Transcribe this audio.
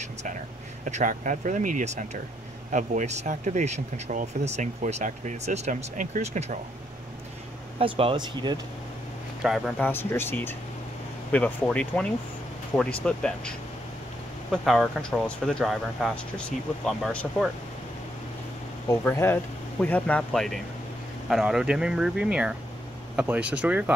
Center, a trackpad for the media center, a voice activation control for the Sync voice activated systems, and cruise control, as well as heated driver and passenger seat. We have a 40-20-40 split bench with power controls for the driver and passenger seat with lumbar support. Overhead, we have map lighting, an auto-dimming rearview mirror, a place to store your glasses.